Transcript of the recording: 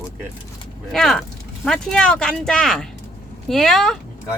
เนี่ย มาเที่ยวกันจ้า เหี่ยว